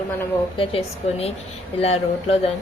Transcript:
మనం ఓపిక చేసుకొని ఇలా రోట్లో.